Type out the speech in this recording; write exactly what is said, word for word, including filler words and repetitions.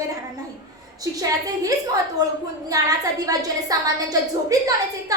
राहणार नाही. शिक्षणाचे हेच महत्त्व ओळखून ज्ञानाचा दिवा जनसामान्यांच्या झोपडीत लावण्याचे काम.